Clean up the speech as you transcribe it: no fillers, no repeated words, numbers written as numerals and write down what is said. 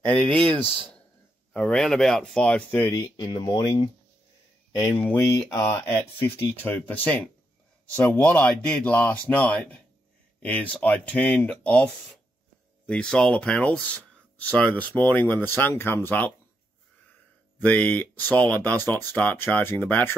And it is around about 5:30 in the morning, and we are at 52%. So what I did last night is I turned off the solar panels. So this morning when the sun comes up, the solar does not start charging the battery.